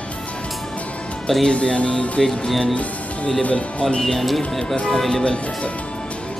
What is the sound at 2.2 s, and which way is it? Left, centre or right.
Speech, centre.